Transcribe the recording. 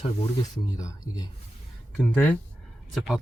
잘 모르겠습니다, 이게. 근데 이제 박